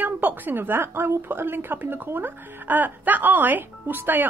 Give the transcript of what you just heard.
Unboxing of that, I will put a link up in the corner. That eye will stay